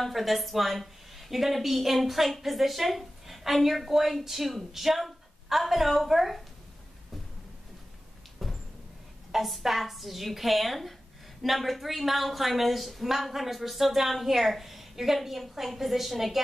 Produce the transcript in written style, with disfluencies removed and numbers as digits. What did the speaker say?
For this one, you're going to be in plank position and you're going to jump up and over as fast as you can. Number three, mountain climbers, we're still down here. You're going to be in plank position again.